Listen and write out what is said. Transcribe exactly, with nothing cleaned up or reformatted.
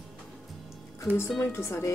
그 스물두 살에.